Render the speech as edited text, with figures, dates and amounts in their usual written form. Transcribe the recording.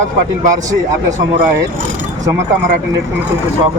पाटील बारशी आपल्या समोर आहेत. समता मराठी नेटवर्कमध्ये तुमचं स्वागत.